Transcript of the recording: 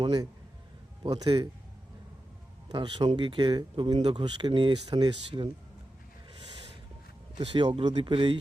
মনে পথে তার সঙ্গীকে গোবিন্দ ঘোষকে নিয়ে স্থানে এসেছিলেন। তো সেই অগ্রদ্বীপের এই